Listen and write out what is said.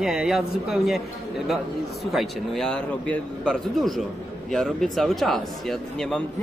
Nie, ja zupełnie, słuchajcie, no ja robię bardzo dużo. Ja robię cały czas. Ja nie mam dnia.